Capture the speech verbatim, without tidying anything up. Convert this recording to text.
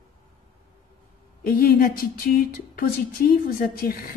Ayez une attitude positive, vous attirerez.